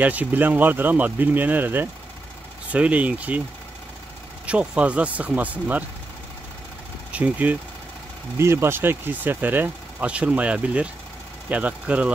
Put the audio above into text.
Gerçi bilen vardır ama bilmeyenlere de söyleyin ki çok fazla sıkmasınlar. Çünkü bir başkaki sefere açılmayabilir ya da kırılabilir.